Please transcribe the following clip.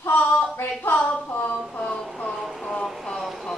Pull, ready, pull, pull, pull, pull, pull, pull, pull.